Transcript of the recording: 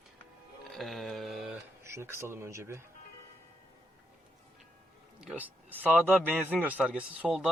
Şunu kısalım önce bir. Sağda benzin göstergesi, solda